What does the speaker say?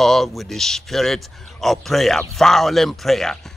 With the spirit of prayer, violent prayer.